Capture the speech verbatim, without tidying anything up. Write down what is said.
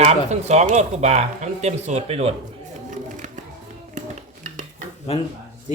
ามทั้งสองโลดครูบาให้มันเต็มสูตรไปโหลด มัน